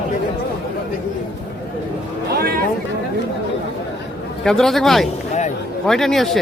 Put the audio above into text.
আব্দুর রাজ্জাক ভাই, কয়টা নিয়ে আসছে?